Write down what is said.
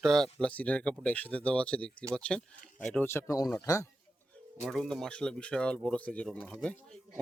Plus ইনারের কাপড়টা একসাথে দেওয়া আছে, দেখতেই পাচ্ছেন। আর এটা হচ্ছে আপনার ওড়নাটা, হ্যাঁ, ওড়নাটা কিন্তু মাশাআল্লাহ বিশাল বড় সাইজের ওড়না হবে।